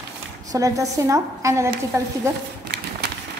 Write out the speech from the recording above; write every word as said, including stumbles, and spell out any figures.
So let us see now analytical figure.